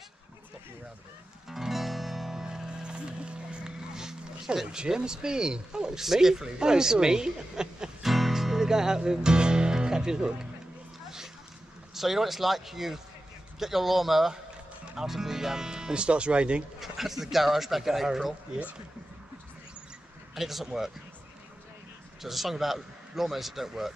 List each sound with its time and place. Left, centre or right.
1.5 s music: centre
4.6 s speech: right
8.1 s music: centre
11.9 s a man's voice: centre; by 16.6 s right
16.8 s speech: centre
20.3 s speech: centre
22.2 s a man's voice: centre